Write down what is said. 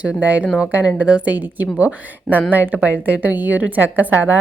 എന്തായാലും നോക്കാൻ 2 ദിവസം ഇരിക്കുമ്പോൾ നന്നായിട്ട് പഴുത്തിട്ട് ഈ ഒരു ചക്ക സാധാരണ.